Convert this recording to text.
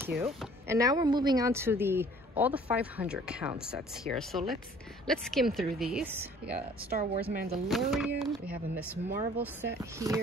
Cute. And now we're moving on to all the 500 count sets here. So let's skim through these. We got Star Wars Mandalorian. We have a Miss Marvel set here.